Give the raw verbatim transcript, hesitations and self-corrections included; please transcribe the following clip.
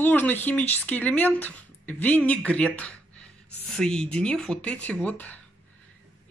Сложный химический элемент винегрет. Соединив вот эти вот.